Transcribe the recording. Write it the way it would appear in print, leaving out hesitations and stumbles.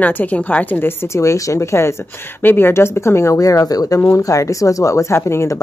Not taking part in this situation because maybe you're just becoming aware of it with the Moon card. This was what was happening in the